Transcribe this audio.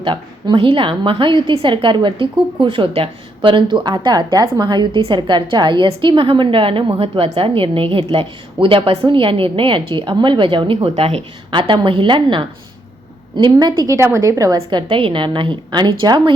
महिला महायुती सरकारवरती खूप खुश होत्या, परंतु आता त्याच महायुती सरकारच्या ST महामंडळानं महत्त्वाचा निर्णय घेतलाय. उद्यापासून या निर्णयाची अंमलबजावणी होत आहे. आता महिलांना निम्म्या तिकिटामध्ये प्रवास करता येणार नाही आणि ज्या